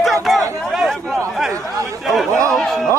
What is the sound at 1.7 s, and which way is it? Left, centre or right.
Chatter, right.